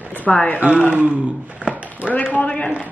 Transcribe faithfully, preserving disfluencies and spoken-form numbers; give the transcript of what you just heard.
It's by, uh, Ooh. What are they called again?